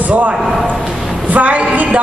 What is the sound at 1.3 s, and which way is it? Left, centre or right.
Speech, right.